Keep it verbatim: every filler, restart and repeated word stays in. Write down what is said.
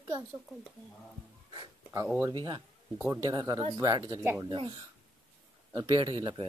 और भी है गोड्डे का कर बैठ चली गोड्डे पेट हिला पे।